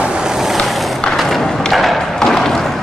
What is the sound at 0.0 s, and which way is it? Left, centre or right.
Vehicle, centre.